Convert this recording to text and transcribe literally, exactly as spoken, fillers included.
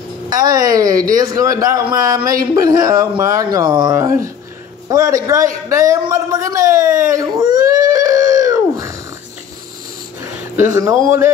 Hey, this going down my me, but oh my God. What a great damn motherfucking day! Woo! This is a normal day.